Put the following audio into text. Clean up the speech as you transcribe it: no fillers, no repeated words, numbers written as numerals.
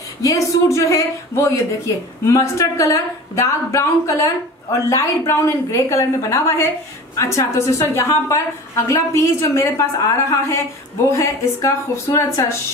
ये सूट जो है वो ये देखिए mustard colour, dark brown colour और light brown and grey colour में बना हुआ है। अच्छा तो सिस्टर यहाँ पर अगला पीस जो मेरे पास आ रहा है वो है इसका खूबसूरत सा।